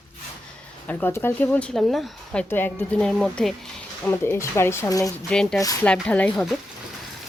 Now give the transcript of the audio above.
আর গতকালকে বলছিলাম না, হয়তো এক দুদিনের মধ্যে আমাদের এই বাড়ির সামনে ড্রেনটার স্ল্যাব ঢালাই হবে।